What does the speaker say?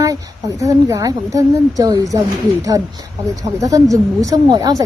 Hoặc hiện ra thân gái, hoặc hiện thân trời rồng quỷ thần, hoặc hiện ra thân rừng núi sông ngòi ao rạch.